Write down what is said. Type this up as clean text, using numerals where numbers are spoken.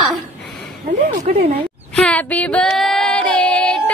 అంటే ఒకటేనా? Happy birthday.